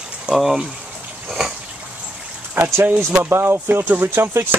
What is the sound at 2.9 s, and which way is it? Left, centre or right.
Speech, right.